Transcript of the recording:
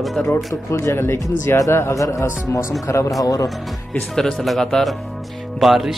Road तो खुल जाएगा, लेकिन ज़्यादा अगर मौसम ख़राब रहा और इसी तरह से लगातार बारिश।